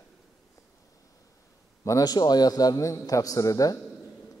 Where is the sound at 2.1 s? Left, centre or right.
Left.